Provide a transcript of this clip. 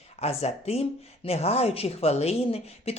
А затим, не гаючи хвилини, під